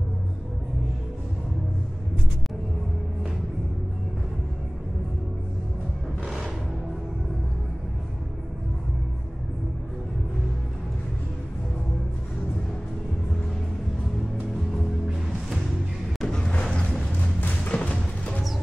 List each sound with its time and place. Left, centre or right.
6.2 s music: centre
15.0 s music: centre
16.2 s a sound: centre
16.6 s music: centre
17.4 s music: left